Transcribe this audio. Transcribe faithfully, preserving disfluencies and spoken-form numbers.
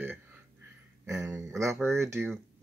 And without further ado,